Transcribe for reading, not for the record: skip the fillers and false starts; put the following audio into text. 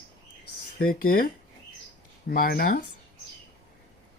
Sec A minus.